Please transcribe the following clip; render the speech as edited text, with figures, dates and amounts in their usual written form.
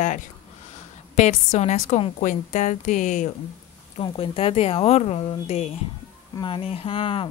Personas con cuentas de ahorro, donde maneja.